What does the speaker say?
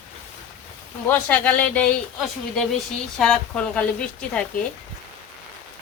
বর্ষাকালে এটাই অসুবিধা বেশি, সারাক্ষণ খালি বৃষ্টি থাকে।